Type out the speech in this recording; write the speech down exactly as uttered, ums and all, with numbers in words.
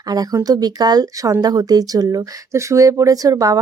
আর এখন তো বিকাল, সন্ধ্যা হতেই চললো। তো শুয়ে পড়েছে ওর বাবা।